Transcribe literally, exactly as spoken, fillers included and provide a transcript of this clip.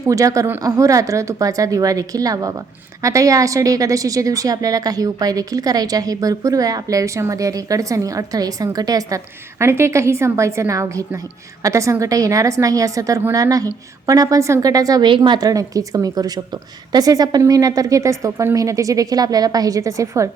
पूजा करून अहोरात्र तुपाचा दिवा देखील लावावा. आता या आषाढी एकादशीच्या दिवशी आपल्याला काही उपाय देखील करायचे आहे. भरपूर वेळा आपल्या आयुष्यामध्ये अनेक अडचणी, अडथळे, संकटे असतात आणि ते काही संपायचं नाव घेत नाही. आता संकट येणारच नाही असं तर होणार नाही, पण आपण संकटाचा वेग मात्र नक्कीच कमी करू शकतो. तसेच आपण मेहनत तर घेत असतो, पण मेहनतीचे देखील आपल्याला पाहिजे तसे फळ.